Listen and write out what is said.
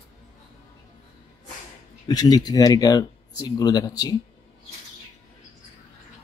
পিছন দিক থেকে গাড়িটার সিটগুলো দেখাচ্ছি।